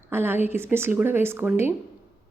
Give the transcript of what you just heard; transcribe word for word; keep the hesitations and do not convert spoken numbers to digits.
అలాగే కిస్మిస్లు కూడా వేసుకోండి.